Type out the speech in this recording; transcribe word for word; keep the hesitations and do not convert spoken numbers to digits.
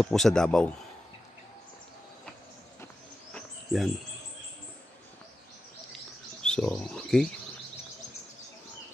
Po sa Davao. Yan. So, okay.